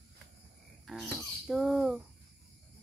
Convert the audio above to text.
Tuh.